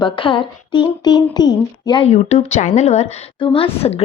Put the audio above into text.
बखर 333 या यूट्यूब चॅनलवर तुम्हा सगळ्या.